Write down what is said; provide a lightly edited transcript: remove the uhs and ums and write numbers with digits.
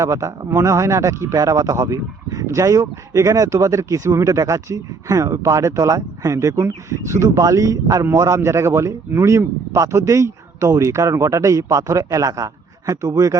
পাতা মনে হয় না এটা কি পেয়ারা পাতা হবে। যাই হোক, এখানে তোমাদের কৃষিভূমিটা দেখাচ্ছি। হ্যাঁ, ওই পাহাড়ের তলায়। হ্যাঁ দেখুন, শুধু বালি আর মরাম যেটাকে বলে, নুড়ি পাথর দিয়েই তৈরি, কারণ গোটাটাই পাথর এলাকা। হ্যাঁ, তবু এখানে।